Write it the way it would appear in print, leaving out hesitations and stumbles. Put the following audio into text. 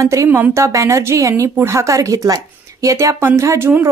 ममता बॅनर्जी यांनी पुढाकार घेतलाय. येत्या 15 जून.